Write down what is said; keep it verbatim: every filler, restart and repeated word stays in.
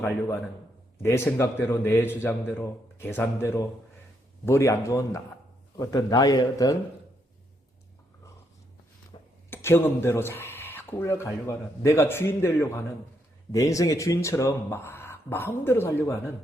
가려고 하는, 내 생각대로, 내 주장대로, 계산대로, 머리 안 좋은 나, 어떤 나의 어떤 경험대로 자꾸 올라가려고 하는, 내가 주인 되려고 하는, 내 인생의 주인처럼 막 마음대로 살려고 하는.